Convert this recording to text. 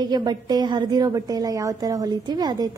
ಹೇಗೆ ಬಟ್ಟೆ ಹರಿದಿರೋ ಬಟ್ಟೆ ಎಲ್ಲ ಯಾವ ಥರ ಹೊಲಿತೀವಿ ಅದೇ.